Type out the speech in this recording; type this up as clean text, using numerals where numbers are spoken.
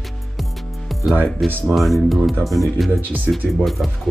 Light this morning, don't have any electricity, but of course.